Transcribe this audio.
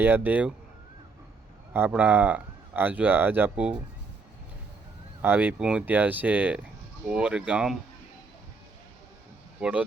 દેવ આપણા આજાપુ આવી પહોંચ્યા છે ઓર ગામ. વડોદરા.